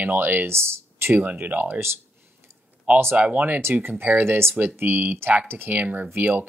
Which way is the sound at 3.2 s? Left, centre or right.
Right.